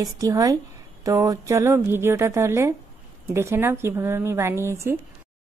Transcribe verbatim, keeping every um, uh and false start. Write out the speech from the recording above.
Tasty হয়। তো চলো ভিডিওটা তাহলে দেখে নাও কিভাবে আমি বানিয়েছি।